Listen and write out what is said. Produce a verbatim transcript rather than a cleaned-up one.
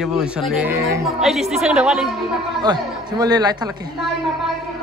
ꯂꯣꯏꯁꯜꯂꯦ꯫ ꯑꯩ ꯂꯤꯁꯇꯤ ꯁꯪꯗ ꯋꯥꯠꯂꯤ꯫ ꯑꯣ ꯁꯤꯃ ꯂꯥꯏꯠ ꯊꯥꯜꯂꯛꯀꯦ꯫